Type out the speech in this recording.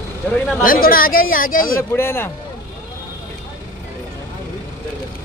Ma'am थोड़ा आगे आइए, आगे आइए। पुढे ना.